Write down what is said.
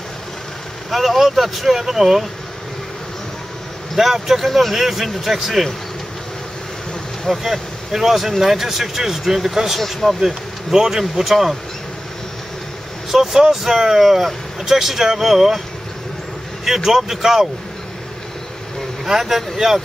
And all the three animals, they have taken a leave in the taxi. Okay, it was in 1960s during the construction of the road in Bhutan. So first, the taxi driver, he dropped the cow. And then, yeah,